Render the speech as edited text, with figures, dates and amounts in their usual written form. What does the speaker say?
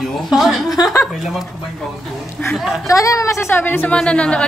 May laman pa ba yung kahon doon? So ano naman masasabi niyo sa mga nanonood?